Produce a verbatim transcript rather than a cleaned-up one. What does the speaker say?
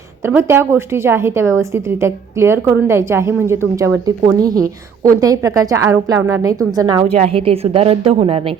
तर मग त्या गोष्टी ज्या आहेत त्या व्यवस्थितरित्या क्लिअर करून द्यायच्या आहे, म्हणजे तुमच्यावरती कोणीही कोणत्याही प्रकारचे आरोप लावणार नाही, तुमचं नाव जे आहे ते सुद्धा रद्द होणार नाही.